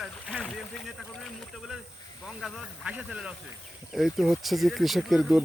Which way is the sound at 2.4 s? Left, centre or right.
Centre.